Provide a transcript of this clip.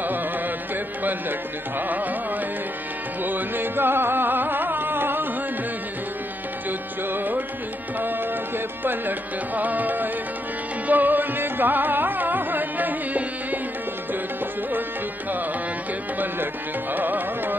के पलट आए, वो निगाह नहीं जो चोट खा के पलट आए, वो निगाह नहीं जो चोट खा के पलट आए।